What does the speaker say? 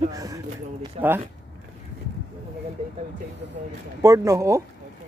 Ilog ng Lisa. Ha? Maganda itawid sa ilog ng Lisa. Ford no, oh.